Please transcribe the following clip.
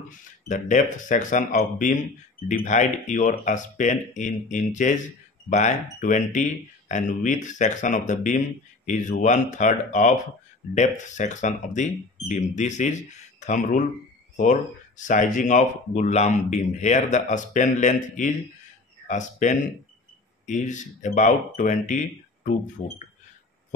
The depth section of beam, divide your span in inches by 20, and width section of the beam is 1/3 of depth section of the beam. This is thumb rule for sizing of Gullam beam. Here the span length is about 22 foot.